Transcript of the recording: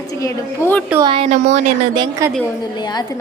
ಪೂಟು ಆಯನ ಮೋನೆನ ದೆಂಕದಿ ಒಂದುಲ್ಲೆ ಆತ.